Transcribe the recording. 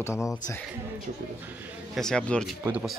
Молодцы. Сейчас я обзорчик пойду посмотрю.